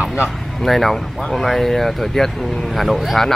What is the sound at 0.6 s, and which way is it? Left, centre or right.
Speech, centre.